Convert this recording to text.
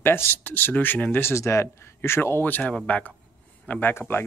Best solution in this is that you should always have a backup like.